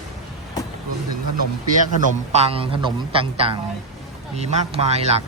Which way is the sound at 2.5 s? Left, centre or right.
Centre.